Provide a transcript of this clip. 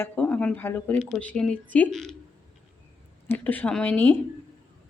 দেখো এখন ভালো করে কষিয়ে নিচ্ছি একটু সময় নিয়ে।